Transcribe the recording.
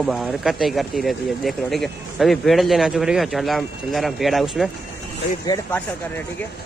हरकतें करती रहती है, देख लो, ठीक है। अभी भेड़ लेना चुके, ठीक है, जलाराम भेड़ है उसमें, अभी भेड़ पार्सल कर रहे हैं, ठीक है।